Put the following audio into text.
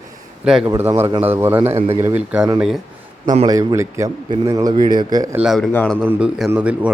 രേഖപ്പെടുത്താൻ മറക്കണ്ട. അതുപോലെ തന്നെ എന്തെങ്കിലും വിൽക്കാനുണ്ടെങ്കിൽ നമ്മളെയും വിളിക്കാം. പിന്നെ നിങ്ങളുടെ വീഡിയോ ഒക്കെ എല്ലാവരും കാണുന്നുണ്ട് എന്നതിൽ.